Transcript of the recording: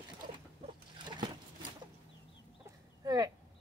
Alright.